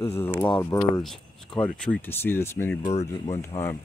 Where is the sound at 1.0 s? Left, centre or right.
Centre.